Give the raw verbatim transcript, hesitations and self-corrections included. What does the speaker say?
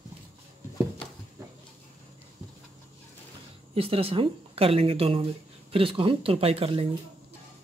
इस तरह से हम कर लेंगे दोनों में, फिर इसको हम तुरपाई कर लेंगे।